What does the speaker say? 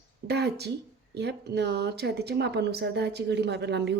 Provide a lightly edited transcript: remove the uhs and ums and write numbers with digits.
10ची ह्या छातीच्या मापानुसार 10ची घडी माप लांबी.